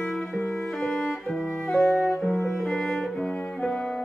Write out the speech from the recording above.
(no speech)